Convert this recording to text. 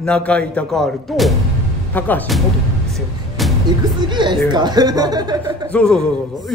中井孝治と高橋元ですよ。えぐすぎないですか。そうそうそうそう。